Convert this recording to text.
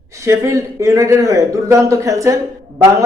Sheffield United হয়ে দুর্দান্ত খেলছেন।